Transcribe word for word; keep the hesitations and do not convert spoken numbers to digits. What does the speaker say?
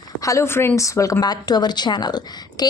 Hello friends, welcome back to our channel.